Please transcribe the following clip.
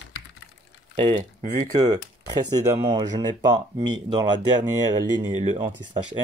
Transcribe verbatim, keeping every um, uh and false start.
Et vu que précédemment je n'ai pas mis dans la dernière ligne le anti-slash.